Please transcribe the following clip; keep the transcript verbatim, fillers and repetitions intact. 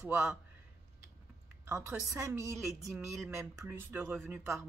Entre cinq mille et dix mille, même plus de revenus par